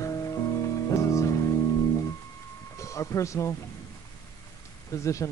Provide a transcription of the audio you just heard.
This is our personal physician,